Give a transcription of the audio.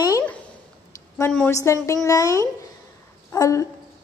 One more slanting line, a